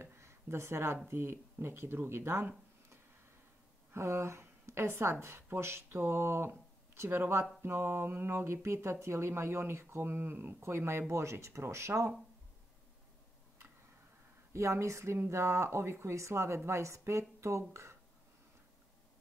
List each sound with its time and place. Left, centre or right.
0.0 s a sound: right
1.0 s speech: right
3.9 s a woman's voice: right
14.5 s speech: right